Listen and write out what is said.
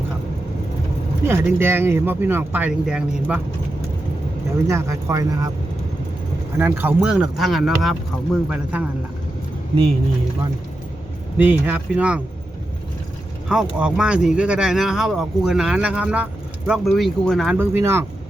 ครับ เนี่ยแดงๆนี่เห็นป่ะพี่น้องป้ายแดงๆนี่เห็นป่ะ เดี๋ยววิญญาค่อยๆนะครับ อันนั้นเขาเมืองดอกทางนั้นนะครับ เขาเมืองไปแล้วทางนั้นละ นี่นี่เห็นบ่ นี่ครับพี่น้อง เฮาออกมาสิก็ได้นะเฮาออกกูขนานนะครับเนาะลองไปวิ่งกูขนานเบิ่งพี่น้อง